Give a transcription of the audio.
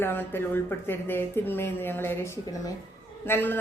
പ്രലോഭനത്തിൽ ഉൾപ്പെടുത്തരുതേ, തിന്മയിൽ നിന്ന് ഞങ്ങളെ രക്ഷിക്കണമേ. നന്മ.